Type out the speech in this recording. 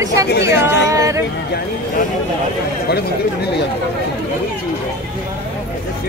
दर्शन। बड़े मंदिर में नहीं ले जाते।